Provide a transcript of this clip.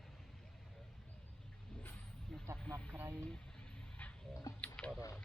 No tak na kraji. Padá.